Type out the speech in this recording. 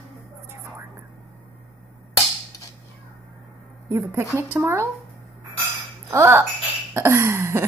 Your fork. You have a picnic tomorrow? Oh!